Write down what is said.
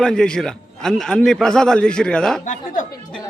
చేసిరా? అన్ని ప్రసాదాలు చేసిర్రు కదా.